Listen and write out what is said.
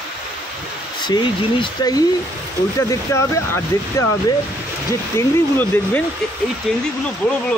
সেই জিনিসটাই ওইটা দেখতে হবে। আর দেখতে হবে যে টেংরিগুলো দেখবেন, এই টেংরিগুলো বড় বড়।